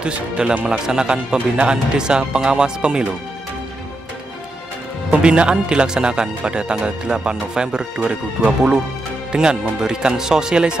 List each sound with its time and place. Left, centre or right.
0.0 s speech: right
5.1 s speech: right